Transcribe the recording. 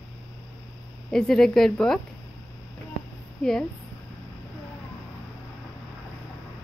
Is it a good book? Yes.